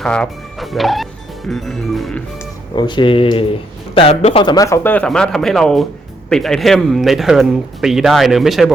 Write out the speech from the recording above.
ครับนะ โอเค แต่ด้วยความสามารถเคาน์เตอร์สามารถทำให้เราติด item ใน turn ตีได้เนอะไม่ใช่